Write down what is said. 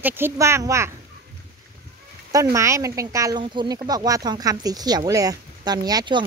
จะคิดว่างว่า ต้นไม้มันเป็นการลงทุนนี่เขาบอกว่าทองคำสีเขียวเลย ตอนนี้ช่วง